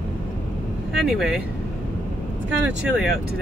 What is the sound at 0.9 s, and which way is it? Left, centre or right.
Speech, centre.